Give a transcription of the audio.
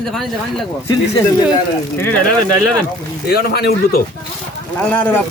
এই পানি উঠবো তো।